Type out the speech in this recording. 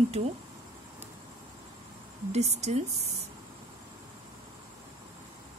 Into distance.